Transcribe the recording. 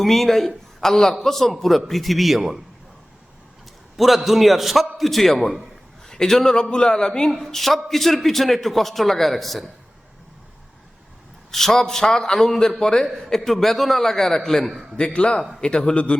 তুমি নাই। আল্লাহর কসম, পুরো পৃথিবী এমন, পুরা দুনিয়ার সবকিছুই এমন। এই জন্য রব্বুল আলামিন সবকিছুর পিছনে একটু কষ্ট লাগায় রাখছেন। সব স্বাদ আনন্দের পরে একটু বেদনা লাগায় রাখলেন, দেখলা এটা হলো দুনিয়া।